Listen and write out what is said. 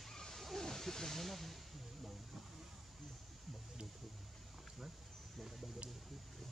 ជិតដល់ណាបងបង4ធូណាបងបង4ធូ។